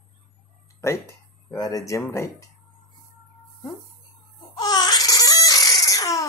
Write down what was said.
Right? You are a gem, right?